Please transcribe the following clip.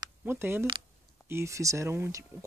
Uma tenda e fizeram um